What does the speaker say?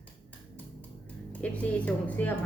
FC ส่งเสื้อมา